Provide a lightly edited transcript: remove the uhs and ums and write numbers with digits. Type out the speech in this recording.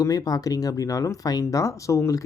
பார்க்குறீங்க அப்படின்னாலும் ஃபைன் தான். ஸோ உங்களுக்கு.